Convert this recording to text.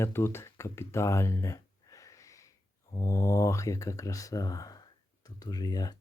Тут капітальне. Ох, яка краса. Тут уже я.